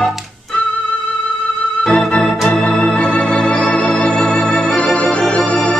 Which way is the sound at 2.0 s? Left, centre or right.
Centre.